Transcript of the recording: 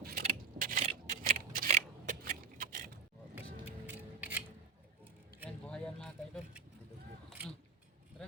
Yan, buhayan mga ka-idol. Tara.